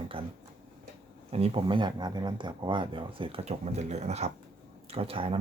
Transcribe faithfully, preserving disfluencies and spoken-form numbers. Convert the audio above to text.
กัน อันนี้ผมไม่อยากงัดให้มันแตกเพราะว่าเดี๋ยวเศษกระจกมันจะเลอะนะครับ ก็ใช้น้ำ